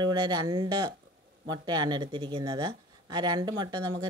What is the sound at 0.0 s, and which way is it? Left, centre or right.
Speech, centre.